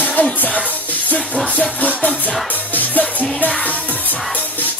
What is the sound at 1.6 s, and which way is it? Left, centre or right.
Music, left.